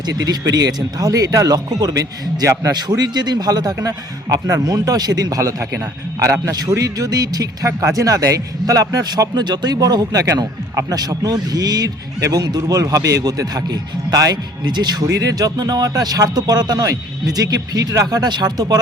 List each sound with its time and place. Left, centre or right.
0.0 s a man's voice: right
14.6 s speech: right
15.0 s a man's voice: right